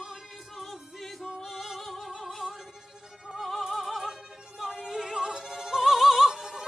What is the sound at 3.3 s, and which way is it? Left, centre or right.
Opera, centre.